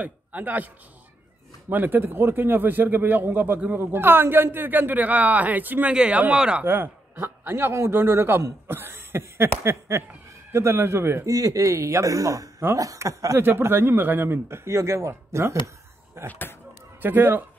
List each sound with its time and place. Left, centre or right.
0.0 s a man's voice: right
1.7 s speech: right
6.6 s speech: right
8.6 s a sound: right
9.6 s speech: right
11.2 s a man's voice: right
13.4 s speech: right
16.3 s speech: left
17.0 s speech: right